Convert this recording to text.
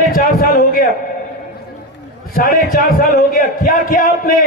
4 साल हो गया, 4.5 साल हो गया, क्या किया आपने?